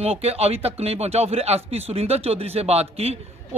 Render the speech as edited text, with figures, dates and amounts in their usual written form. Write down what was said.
मौके अभी तक नहीं पहुंचा। और फिर एसपी सुरिंदर चौधरी से बात की।